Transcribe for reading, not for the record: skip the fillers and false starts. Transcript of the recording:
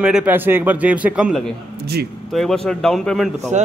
मेरे पैसे एक बार जेब से कम लगे जी, तो एक बार sir down payment बताओ।